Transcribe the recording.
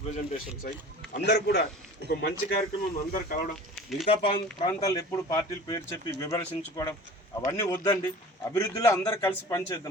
Representations అయ్యి అందరు కూడా ఒక మంచి కార్యక్రమం అందరు కలవడం, మిగతా ప్రాంతాలు ఎప్పుడు పార్టీల పేరు చెప్పి విమర్శించుకోవడం అవన్నీ వద్దండి. అభివృద్ధిలో అందరు కలిసి పనిచేద్దాం.